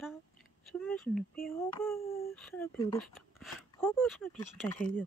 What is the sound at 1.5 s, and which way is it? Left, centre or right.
Child singing, centre.